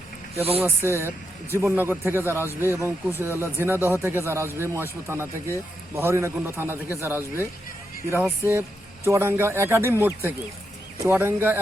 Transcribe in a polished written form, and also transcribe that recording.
এবং হচ্ছে জীবননগর থেকে যারা আসবে এবং ঝিনাইদহ থেকে যারা আসবে, মহেশপুর থানা থেকে বা হরিণাকুণ্ড থানা থেকে যারা আসবে, এরা হচ্ছে চুয়াডাঙ্গা একাডেমি মোড় থেকে, চুয়াডাঙ্গা।